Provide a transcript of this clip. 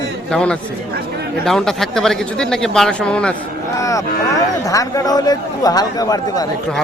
Down আছে। এই ডাউনটা থাকতে পারে কিছুদিন নাকি বাড়ার সম্ভাবনা আছে? ধান কাটা হলে একটু হালকা বাড়তে পারে। একটু।